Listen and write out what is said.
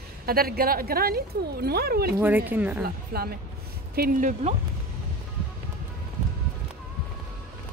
هذا ال granit و noir ولكن flammé. كاين le blanc.